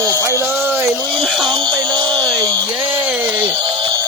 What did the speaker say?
ไปเลย ลุยน้ำไปเลย เย้